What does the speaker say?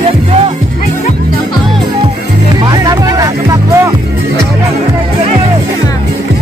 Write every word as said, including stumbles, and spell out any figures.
Madam.